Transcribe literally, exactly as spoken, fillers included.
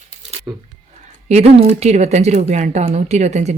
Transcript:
ഇത് നൂറ്റി ഇരുപത്തഞ്ച് രൂപയാണ് കേട്ടോ. നൂറ്റി ഇരുപത്തഞ്ച്.